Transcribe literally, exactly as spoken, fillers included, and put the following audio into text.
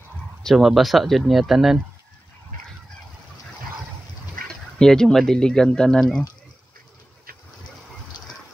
So mabasa jud niya tanan. Iya jud madiligan tanan oh.